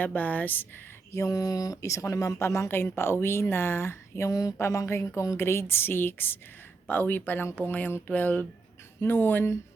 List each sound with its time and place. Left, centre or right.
0.0 s speech: left
1.1 s speech: left
4.3 s a sound: left
4.7 s a woman's voice: left